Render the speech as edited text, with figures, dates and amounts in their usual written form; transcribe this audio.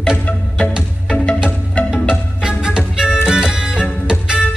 (no speech)